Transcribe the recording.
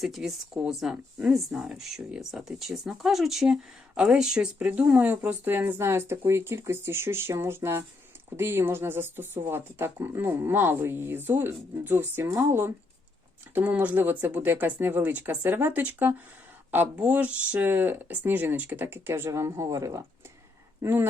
Віскоза. Не знаю, що в'язати, чесно кажучи, але щось придумаю. Просто я не знаю з такої кількості, що ще можна, куди її можна застосувати. Так, ну, мало її, зовсім мало. Тому, можливо, це буде якась невеличка серветочка або ж сніжиночки, так як я вже вам говорила. Ну,